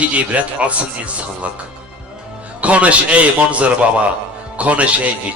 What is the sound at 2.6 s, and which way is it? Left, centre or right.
A man's voice, right.